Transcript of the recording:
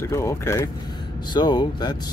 To go. Okay, so that's